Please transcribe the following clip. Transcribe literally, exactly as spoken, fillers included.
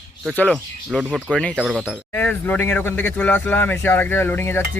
তো চলো লোড ফোড করে নিই, তারপর কথা হবে। লোডিং এর ওখান থেকে চলে আসলাম, এসে আর এক জায়গায় লোডিংয়ে যাচ্ছি।